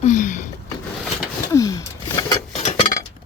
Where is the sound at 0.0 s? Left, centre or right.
Left.